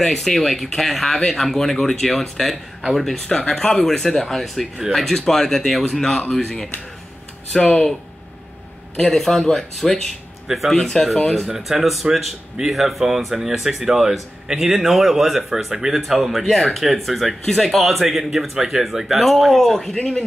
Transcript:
I say, like, you can't have it, I'm going to go to jail instead? I would have been stuck. I probably would have said that, honestly. Yeah. I just bought it that day. I was not losing it. So, yeah, they found what? Switch? They found Beats headphones. The Nintendo Switch, Beat headphones, and your $60. And he didn't know what it was at first. Like, we had to tell him, like, it's for kids. So he's like, oh, I'll take it and give it to my kids. Like, that's No, he didn't even